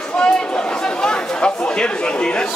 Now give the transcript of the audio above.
I thought he was going to do that.